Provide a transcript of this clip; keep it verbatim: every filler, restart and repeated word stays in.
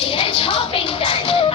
H Hoppington.